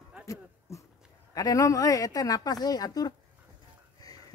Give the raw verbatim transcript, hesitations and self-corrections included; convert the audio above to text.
Kade nom euy, eta napas euy atur.